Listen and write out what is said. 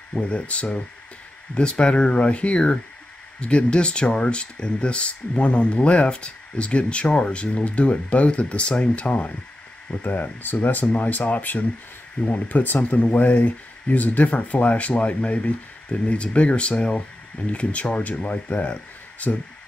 with it. So this battery right here is getting discharged, and this one on the left is getting charged, and it'll do it both at the same time with that. So that's a nice option. If you want to put something away, use a different flashlight maybe that needs a bigger cell, and you can charge it like that. So